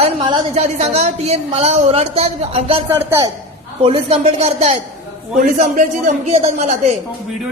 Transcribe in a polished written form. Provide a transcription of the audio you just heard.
मला त्याच्या आधी सांगा, टीएम मला ओरडतायत, अंगात चढतायत, पोलीस कंप्लेंट करतायत, पोलीस कंप्लेंटची धमकी देतात मला ते. व्हिडिओ.